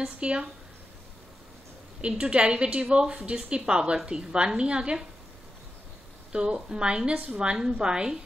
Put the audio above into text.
किया into derivative of जिसकी power थी 1 ही आ गया, तो -1 बाई।